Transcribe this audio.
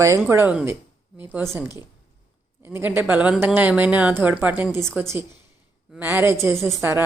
భయం కూడా ఉంది మీ పర్సన్కి. ఎందుకంటే బలవంతంగా ఏమైనా థర్డ్ పార్టీని తీసుకొచ్చి మ్యారేజ్ చేసేస్తారా?